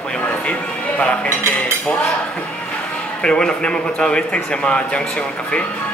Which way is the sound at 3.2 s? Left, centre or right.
Centre.